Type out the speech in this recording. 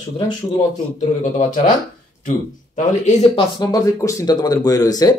সুতরাং শুধুমাত্র উত্তর হবে কত বাচ্চারা? 2। তাহলে এই যে 5 নম্বর যে কোশ্চেনটা তোমাদের বইয়ে রয়েছে,